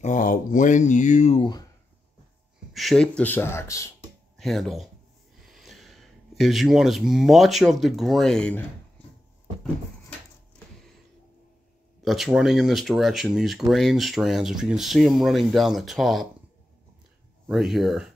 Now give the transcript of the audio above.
When you shape this axe handle is you want as much of the grain that's running in this direction, these grain strands, if you can see them running down the top right here.